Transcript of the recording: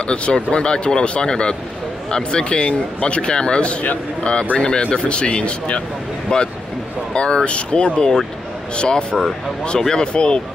So going back to what I was talking about, I'm thinking bunch of cameras, bring them in different scenes. But our scoreboard software, so we have a full